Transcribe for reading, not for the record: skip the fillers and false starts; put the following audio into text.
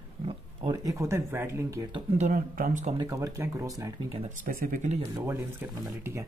और एक होता है वैडलिंग गेट। तो इन दोनों टर्म्स को हमने कवर किया ग्रोस एनाटॉमी के अंदर, स्पेसिफिकली ये लोअर लिम्स की एबनॉर्मेलिटी है।